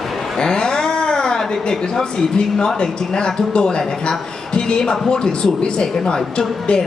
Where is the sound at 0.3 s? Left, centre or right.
Centre.